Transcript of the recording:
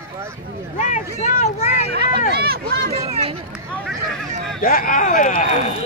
Let's go, Raiders! Yeah.